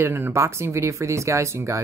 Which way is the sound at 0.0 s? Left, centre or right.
Right.